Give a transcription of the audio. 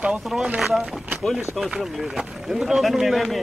అవసరమా లేదా? పోలీసుకు అవసరం లేదా? ఎందుకు అవసరం లేదు?